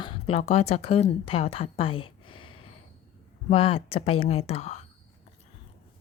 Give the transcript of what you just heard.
เราก็จะขึ้นแถวถัดไป ว่าจะไปยังไงต่อ